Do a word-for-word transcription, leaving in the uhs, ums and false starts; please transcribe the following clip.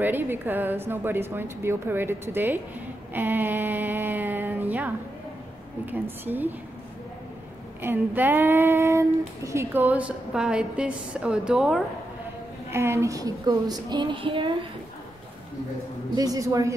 Ready because nobody's going to be operated today. And yeah, you can see. And then he goes by this uh, door and he goes in here. This is where he